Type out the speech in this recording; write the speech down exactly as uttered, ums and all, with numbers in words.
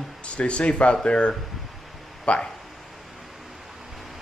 Stay safe out there. Bye.